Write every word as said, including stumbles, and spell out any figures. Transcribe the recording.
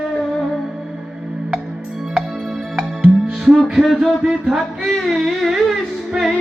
সুখে যদি থাকিস।